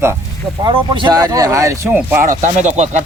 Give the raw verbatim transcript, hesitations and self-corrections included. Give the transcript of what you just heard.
તો પાડો પડશે ને સારી હારી શું પાડો તમે તો કોઈ.